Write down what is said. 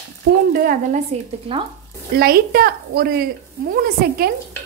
பூண்டு அதெல்லாம் சேர்த்துக்கலாம். லைட்டாக ஒரு 3 செகண்ட்.